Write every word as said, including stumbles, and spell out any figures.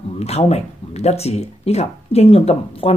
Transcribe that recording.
唔透明、唔一致，以及應用嘅唔均。